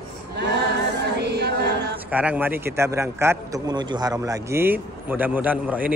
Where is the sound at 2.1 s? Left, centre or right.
Centre.